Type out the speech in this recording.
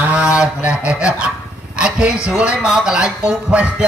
ណែ អាឃើញស្រួលឯងមកកន្លែងពូ question។